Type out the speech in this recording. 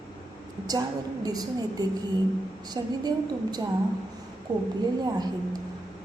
ज्यावरून दिसून येते की शनिदेव तुमच्या कोपलेले आहेत.